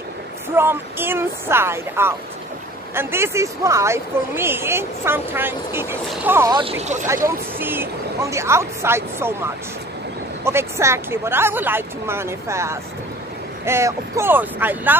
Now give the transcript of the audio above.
From inside out. And this is why, for me, sometimes it is hard because I don't see on the outside so much of exactly what I would like to manifest. Of course, I love